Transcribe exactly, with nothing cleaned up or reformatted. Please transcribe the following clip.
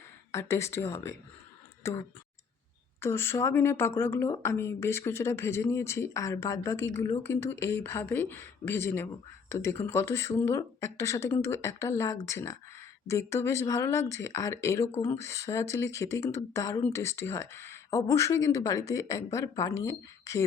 আর টেস্টিও হবে। তো তো সয়াবিনের পাকোড়াগুলো আমি বেশ কিছুটা ভেজে নিয়েছি, আর বাদবাকিগুলো কিন্তু এইভাবেই ভেজে নেব। তো দেখুন কত সুন্দর, একটার সাথে কিন্তু একটা লাগছে না, দেখতেও বেশ ভালো লাগছে। আর এরকম সয়া চিলি খেতে কিন্তু দারুণ টেস্টি হয়। অবশ্যই কিন্তু বাড়িতে একবার বানিয়ে খেয়ে।